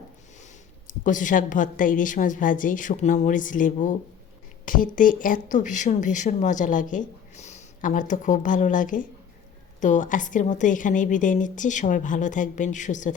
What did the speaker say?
কচু শাক ভর্তা, ইলিশ মাছ ভাজি, শুকনো মরিচ, লেবু, খেতে এত ভীষণ ভীষণ মজা লাগে, আমার তো খুব ভালো লাগে। তো আজকের মতো এখানেই বিদায় নিচ্ছি। সবাই ভালো থাকবেন, সুস্থ।